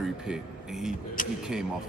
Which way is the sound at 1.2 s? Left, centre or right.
Left.